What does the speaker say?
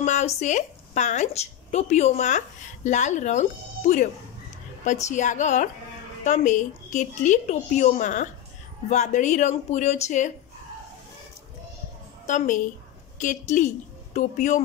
આવશે? 5 ટોપીઓમાં લાલ રંગ પૂર્યો. પછી આગળ, તમે કેટલી ટોપીઓમાં વાદળી રંગ પૂર્યો છે? તમે કેટલી ટોપીઓ?